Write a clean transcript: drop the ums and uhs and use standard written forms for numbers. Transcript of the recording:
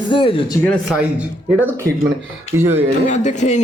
দেখেছো চিকেনের সাইজ? এটা তো মানে কিছু হয়ে গেছে। আমি অর্ধেক খেয়ে।